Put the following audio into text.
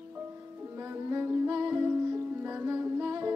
My, my, my, my, my, my.